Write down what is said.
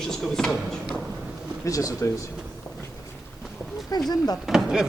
Wszystko wystawić. Wiecie, co to jest? Jakaś zębatka.